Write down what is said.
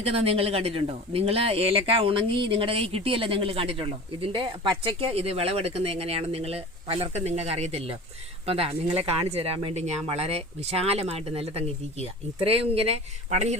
നിങ്ങൾ കണ്ടിട്ടുണ്ടോ? നിങ്ങൾ ഏലക്ക ഉണങ്ങി നിങ്ങളുടെ കൈ കിട്ടിയല്ലേ നിങ്ങൾ കണ്ടിട്ടുള്ളൂ. ഇതിന്റെ പച്ചയ്ക്ക് ഇത് വിളവെടുക്കുന്നത് എങ്ങനെയാണെന്ന് നിങ്ങൾ പലർക്കും നിങ്ങൾക്ക് അറിയത്തില്ലല്ലോ. അപ്പം എന്താ നിങ്ങളെ കാണിച്ചു തരാൻ വേണ്ടി ഞാൻ വളരെ വിശാലമായിട്ട് നിലത്തങ്ങിരിക്കുക. ഇത്രയും ഇങ്ങനെ പടഞ്ഞിരുന്ന.